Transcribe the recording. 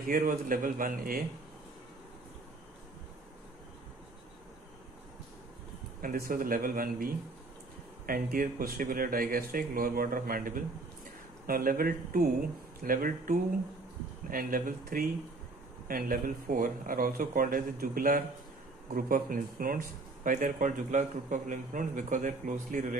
Here was level 1A and this was level 1B, anterior posterior digastric, lower border of mandible. Now level 2 and level 3 and level 4 are also called as the jugular group of lymph nodes. Why they are called jugular group of lymph nodes? Because they are closely related.